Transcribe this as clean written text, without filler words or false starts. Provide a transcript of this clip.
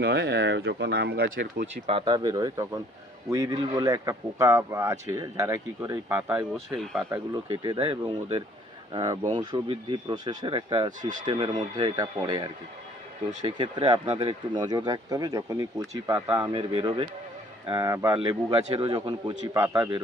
নয়, যখন আম গাছের কচি পাতা বেরোয় তখন উইভিল বলে একটা পোকা আছে, যারা কি করে এই পাতায় বসে এই পাতাগুলো কেটে দেয় এবং ওদের বংশবৃদ্ধি প্রসেসের একটা সিস্টেমের মধ্যে এটা পড়ে আর কি। তো সেক্ষেত্রে আপনাদের একটু নজর রাখতে হবে, যখনই কচি পাতা আমের বেরোবে বা লেবু গাছেরও যখন কচি পাতা বেরোবে।